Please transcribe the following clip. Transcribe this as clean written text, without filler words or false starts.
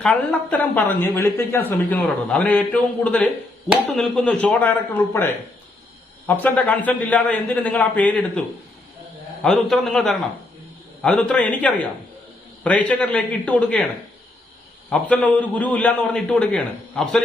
കള്ളത്തരം പറഞ്ഞ് വെളുപ്പിക്കാൻ ശ്രമിക്കുന്നവരുണ്ട്. അതിന് ഏറ്റവും കൂടുതൽ കൂട്ടു നിൽക്കുന്നു ഷോ ഡയറക്ടർ ഉൾപ്പെടെ. അഫ്സലിന്റെ കൺസെന്റ് ഇല്ലാതെ എന്തിന് നിങ്ങൾ ആ പേരെടുത്തു? അതിനുത്തരം നിങ്ങൾ തരണം. അതിനുത്തരം എനിക്കറിയാം. പ്രേക്ഷകരിലേക്ക് ഇട്ടുകൊടുക്കുകയാണ്. അഫ്സലിന് ഒരു ഗുരു ഇല്ലാന്ന് പറഞ്ഞ് ഇട്ടുകൊടുക്കുകയാണ്. അഫ്സൽ.